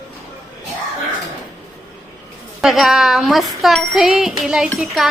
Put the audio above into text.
बघा, मस्त असे इलायची का.